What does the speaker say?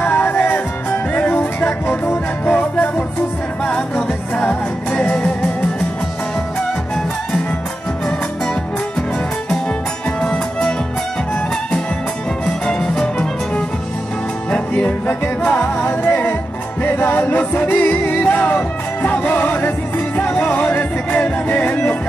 Pregunta con una copla por sus hermanos de sangre. La tierra que madre le da los sonidos, sabores y sin sabores se quedan en los